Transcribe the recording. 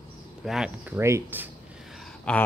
that great.